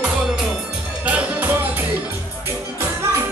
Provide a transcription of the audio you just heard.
No. Time to party.